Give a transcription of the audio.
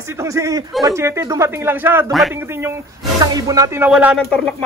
Itong si Machete, dumating lang siya. Dumating din yung isang ibon natin na wala ng Tarlac.